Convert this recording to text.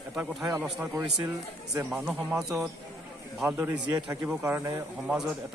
এটা কথাই আলোচনা কৰিছিল যে মানুহ সমাজত ভালদৰে জীয়াই থাকিবৰ কাৰণে সমাজত এটা।